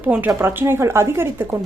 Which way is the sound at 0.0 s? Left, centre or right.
Right.